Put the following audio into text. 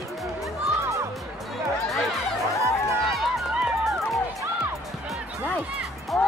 Nice.